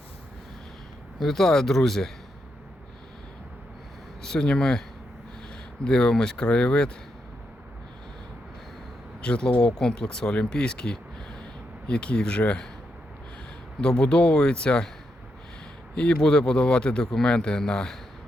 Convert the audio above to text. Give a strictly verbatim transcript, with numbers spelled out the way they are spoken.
Вітаю, друзі! Сьогодні ми дивимось краєвид житлового комплексу Олімпійський, який вже добудовується і буде подавати документи на